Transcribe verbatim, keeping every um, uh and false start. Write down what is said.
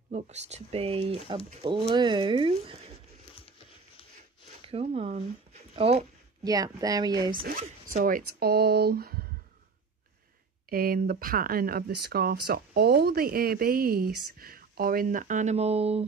Looks to be a blue. Come on. Oh, yeah, there he is. So it's all in the pattern of the scarf. So all the A Bs are in the animal.